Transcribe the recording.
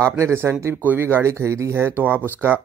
आपने रिसेंटली कोई भी गाड़ी खरीदी है तो आप उसका